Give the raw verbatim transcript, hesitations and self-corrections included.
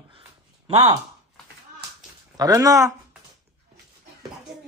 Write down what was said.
妈，咋的呢？